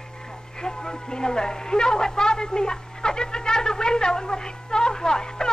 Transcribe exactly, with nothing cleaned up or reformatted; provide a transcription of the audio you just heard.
Just routine alert. No, what bothers me, I, I just looked out of the window and what I saw. What?